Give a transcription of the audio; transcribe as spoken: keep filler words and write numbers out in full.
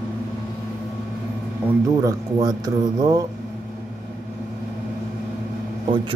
Honduras cuatro dos ocho.